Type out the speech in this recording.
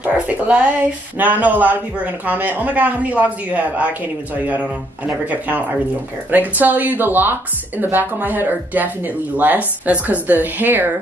Perfect life. Now I know a lot of people are gonna comment, oh my god, how many locks do you have? I can't even tell you, I don't know. I never kept count, I really don't care. But I can tell you the locks in the back of my head are definitely less. That's because the hair